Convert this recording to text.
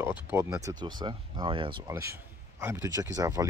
Odporne cytrusy. O Jezu, ale mi to dzieciaki zawali.